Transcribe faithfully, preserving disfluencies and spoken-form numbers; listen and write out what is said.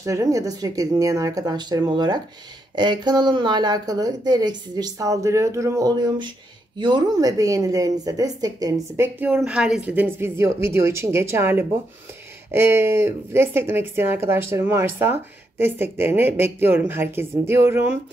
Ya da sürekli dinleyen arkadaşlarım olarak e, kanalımla alakalı gereksiz bir saldırı durumu oluyormuş. Yorum ve beğenilerinize, desteklerinizi bekliyorum. Her izlediğiniz video, video için geçerli bu. E, desteklemek isteyen arkadaşlarım varsa desteklerini bekliyorum herkesin diyorum.